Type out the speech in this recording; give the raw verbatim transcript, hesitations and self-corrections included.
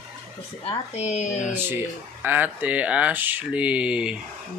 Ito si ate. Ayan, si Ate Ashley.